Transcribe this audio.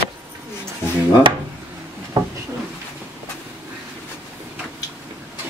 잠시만.